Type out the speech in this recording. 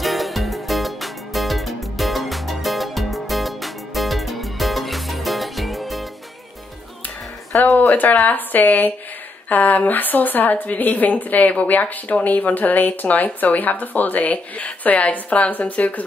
Hello, it's our last day. So sad to be leaving today, but we actually don't leave until late tonight, so we have the full day. So yeah, I just put on a swimsuit because